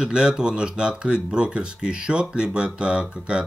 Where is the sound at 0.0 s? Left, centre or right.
Centre.